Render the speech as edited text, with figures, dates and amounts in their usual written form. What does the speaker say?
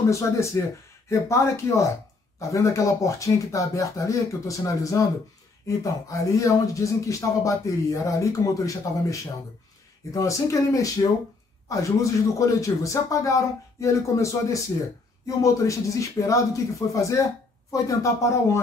Começou a descer. Repara aqui, ó. Tá vendo aquela portinha que está aberta ali, que eu estou sinalizando? Então, ali é onde dizem que estava a bateria, era ali que o motorista estava mexendo. Então, assim que ele mexeu, as luzes do coletivo se apagaram e ele começou a descer. E o motorista desesperado, o que que foi fazer? Foi tentar parar o ônibus.